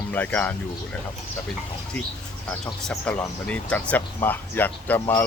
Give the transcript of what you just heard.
รายการอยู่นะครับแต่เป็นของที่ ช่องแซบตลอดวันนี้จันแซบมาอยากจะมา